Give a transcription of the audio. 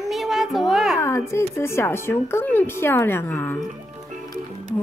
没挖走啊！这只小熊更漂亮啊！